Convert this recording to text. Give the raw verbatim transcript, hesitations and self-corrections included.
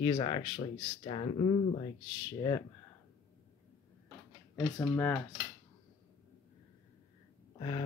He's actually Stanton? Like, shit, man. It's a mess. Uh,